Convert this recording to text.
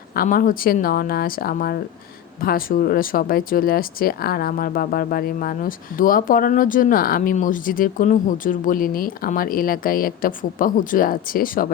আমার হচ্ছে ননাস, আমার ভাসুর, ওরা সবাই চলে আসছে, আর আমার বাবার বাড়ির মানুষ। দোয়া পড়ানোর জন্য আমি মসজিদের কোনো হুজুর বলিনি, আমার এলাকায় একটা ফুপা হুজুর আছে, সবাই।